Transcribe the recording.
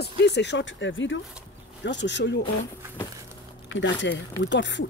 This is a short video just to show you all that we got food.